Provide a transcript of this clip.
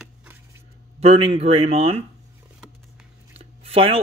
Burning Greymon, Final